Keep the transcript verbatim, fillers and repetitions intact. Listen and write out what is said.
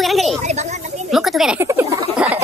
मुख थुकेन।